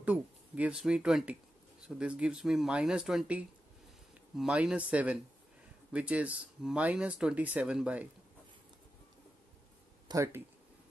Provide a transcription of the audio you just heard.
2 gives me 20. So this gives me minus 20 minus 7, which is minus 27 by 30.